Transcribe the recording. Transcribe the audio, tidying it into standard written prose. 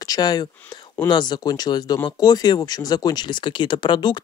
К чаю. У нас закончилось дома кофе, в общем, закончились какие-то продукты.